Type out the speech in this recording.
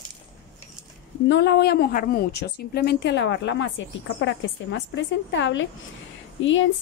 No la voy a mojar mucho, simplemente a lavar la macetica para que esté más presentable. Y